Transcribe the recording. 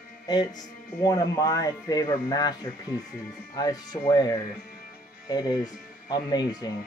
It's one of my favorite masterpieces. I swear, it is amazing.